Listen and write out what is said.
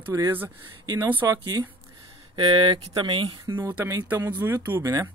Natureza, e não só aqui, que também estamos no YouTube, né?